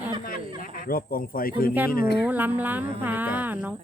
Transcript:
รอบกองไฟคืน คุณแก้มหมู นี้นะฮะ ล้ำล้ำค่ะน้อง